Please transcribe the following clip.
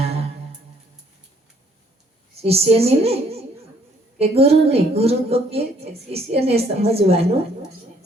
શિષ્યની ને કે ગુરુની? ગુરુ તો કે છે, શિષ્યને સમજવાનું.